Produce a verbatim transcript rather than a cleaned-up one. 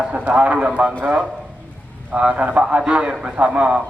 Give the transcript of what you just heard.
Rasa terharu dan bangga uh, kerana dapat hadir bersama.